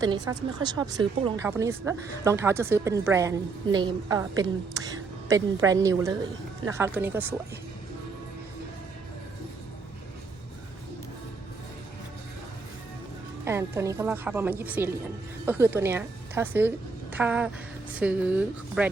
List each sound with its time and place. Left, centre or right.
0.0 s speech: centre
13.4 s a woman's voice: centre